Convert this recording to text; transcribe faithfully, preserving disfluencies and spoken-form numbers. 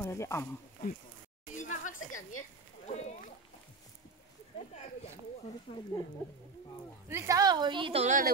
有啲暗。嗯。黑色人嘅。你走入去呢度咧，你。